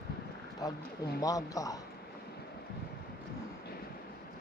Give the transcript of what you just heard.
Pag umaga.